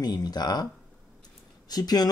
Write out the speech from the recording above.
입니다. CPU는